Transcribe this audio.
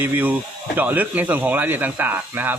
รีวิวเจาะลึกในส่วนของรายละเอียดต่างๆนะครับ